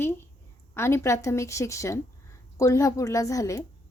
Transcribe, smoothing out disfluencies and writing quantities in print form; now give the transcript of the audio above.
आणि प्राथमिक शिक्षण कोल्हापूरला झाले.